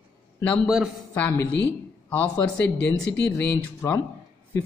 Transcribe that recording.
Number family offers a density range from